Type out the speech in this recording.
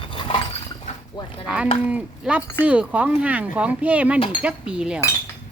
อวดก็ได้ อันรับซื้อของห้างของเพ่มานี่จักปีแล้ว